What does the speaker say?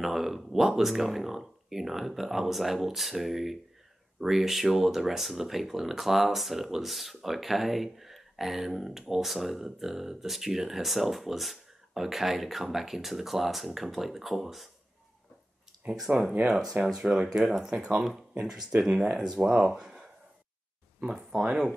Know what was going on, you know, but I was able to reassure the rest of the people in the class that it was okay, and also that the student herself was okay to come back into the class and complete the course. Excellent. Yeah, it sounds really good. I think I'm interested in that as well. My final